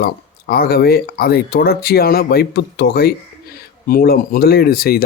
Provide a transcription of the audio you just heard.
ஆகவே அதை தொடர்ச்சியான வைப்புத் தொகை மூலம் முதலீடு செய்தால்.